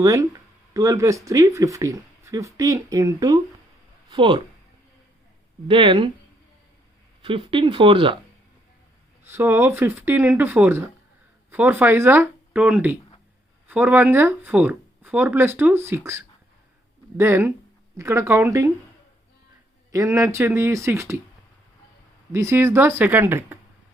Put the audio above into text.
12, 12 plus 3 15, 15 into 4, then 15 4 జా. So 15 into 4 జా, 4 5 జా 20, 4 1 జా 4, 4 plus 2 6. Then ఇక్కడ కౌంటింగ్ ఎన్ని వచ్చింది? 60. This is the second trick.